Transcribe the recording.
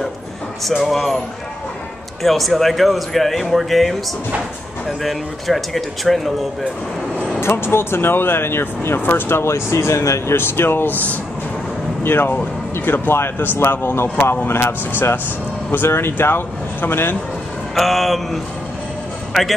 So, yeah, we'll see how that goes. We got 8 more games, and then we can try to take it to Trenton a little bit. Comfortable to know that in your first Double-A season that your skills, you could apply at this level, no problem, and have success. Was there any doubt coming in? I guess.